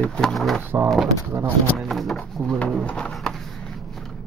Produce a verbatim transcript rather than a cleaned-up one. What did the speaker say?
It real solid because I don't want any of this glue.